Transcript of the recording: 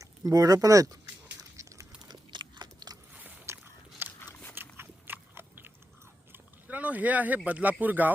बोरं पण आहेत. मित्रांनो, हे आहे बदलापूर गाव.